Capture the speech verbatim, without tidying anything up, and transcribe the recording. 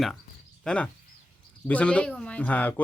না, তাই না? বিছানা তো কোলেই ঘুমায়। হ্যাঁ।